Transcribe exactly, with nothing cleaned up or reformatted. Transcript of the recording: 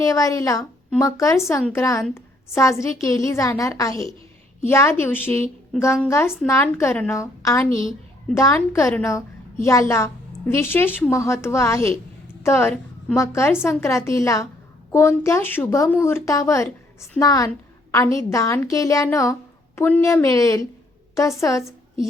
जानेवारीला मकर संक्रांत साजरी केली जाणार आहे. या दिवशी गंगा स्नान करणं आणि दान करणं याला विशेष महत्त्व आहे. तर मकर संक्रांतीला कोणत्या शुभ मुहूर्तावर स्नान आणि दान केल्यानं पुण्य मिळेल, तसंच.